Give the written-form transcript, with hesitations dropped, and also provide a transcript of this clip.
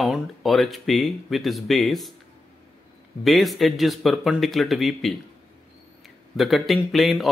Or HP with its base. Base edge is perpendicular to VP. The cutting plane